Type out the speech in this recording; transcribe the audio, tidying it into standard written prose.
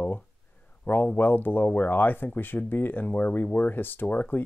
We're all well below where I think we should be and where we were historically,